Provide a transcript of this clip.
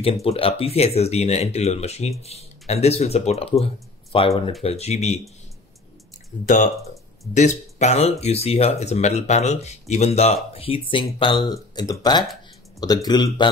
You can put a PCI SSD in an entry-level machine, and this will support up to 512 GB. This panel you see here is a metal panel. Even the heatsink panel in the back or the grill panel.